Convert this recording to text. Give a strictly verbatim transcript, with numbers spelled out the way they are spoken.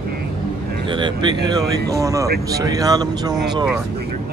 Look at that big hill he going up. Show you how them joints are.